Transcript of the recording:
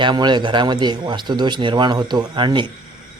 त्यामुळे घरामध्ये वास्तुदोष निर्माण होतो आणि.